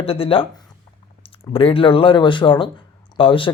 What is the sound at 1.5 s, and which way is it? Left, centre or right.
A man's voice, left.